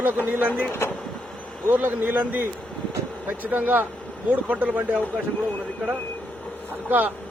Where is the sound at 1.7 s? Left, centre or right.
Right.